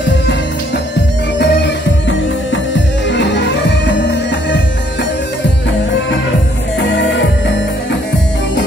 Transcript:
(no speech)